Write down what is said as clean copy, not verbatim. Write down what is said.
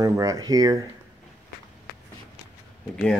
Room right here. Again,